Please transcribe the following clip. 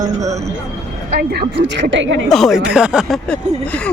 এই দা পুচকোটা এখানে। ওই।